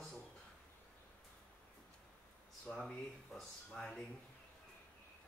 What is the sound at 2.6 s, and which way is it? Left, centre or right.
Speech, centre.